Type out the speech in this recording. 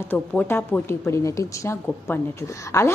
పోటాపోటీ పడి నటించిన గొప్ప నటుడు. అలా.